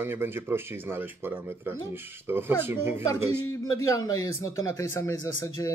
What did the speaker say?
Będzie prościej znaleźć w parametrach niż to, o czym mówiłeś. Bardziej medialne jest, no to na tej samej zasadzie.